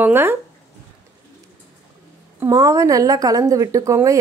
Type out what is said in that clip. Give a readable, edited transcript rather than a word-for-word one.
மாவை நல்லா கலந்து விட்டுக்கோங்க.